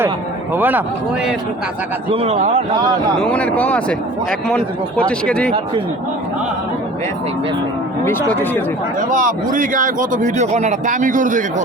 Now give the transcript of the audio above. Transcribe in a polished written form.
হবে না, 2 মনের কম আছে। 1 মণ 25 কেজি, 20-25 কেজি। এবার বুড়ি গায়ে কত ভিডিও কর না, দামি গরু দেখে।